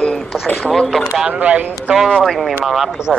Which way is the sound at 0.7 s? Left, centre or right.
Centre.